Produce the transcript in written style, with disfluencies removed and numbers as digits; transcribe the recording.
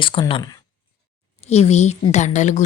చేసుకున్నాం. ఇవి దండలు.